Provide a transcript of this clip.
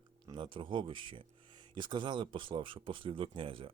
На торговищі, і сказали, пославши послів до князя.